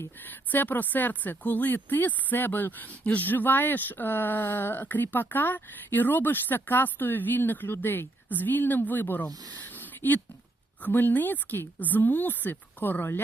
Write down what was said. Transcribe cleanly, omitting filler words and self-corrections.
Це про серце, коли ти з себе зживаєш кріпака і робишся кастою вільних людей з вільним вибором. І Хмельницький змусив короля.